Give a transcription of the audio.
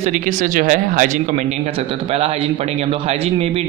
तरीके से जो है हाइजीन को मेंटेन कर सकते हैं। तो पहला हाइजीन पढ़ेंगे हम लोग। हाइजीन में भी।